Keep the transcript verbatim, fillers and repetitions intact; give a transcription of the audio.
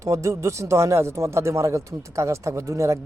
তোমার দু- দুশ্চিন্তা হয় না যে তোমার দাদি মারা গেলে তুমি তো কাগজ থাকবে দুনিয়ার এক।